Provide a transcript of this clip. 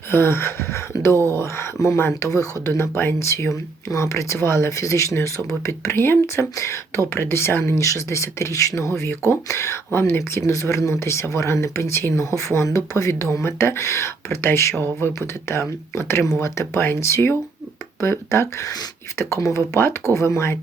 до моменту виходу на пенсію працювали фізичною особою-підприємцем, то при досягненні 60-річного віку вам необхідно звернутися в органи пенсійного фонду, повідомити про те, що ви будете отримувати пенсію. Так? І в такому випадку ви маєте